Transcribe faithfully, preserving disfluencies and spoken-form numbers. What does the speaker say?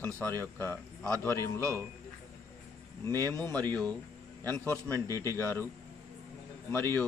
Sir యొక్క ఆధ్వర్యంలో మేము మరియు ఎన్ఫోర్స్మెంట్ డీటీ గారు మరియు.